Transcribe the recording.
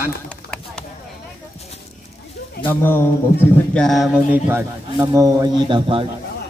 Nam mô Bổn Sư Thích Ca Mâu Ni Phật. Nam mô A Di Đà Phật.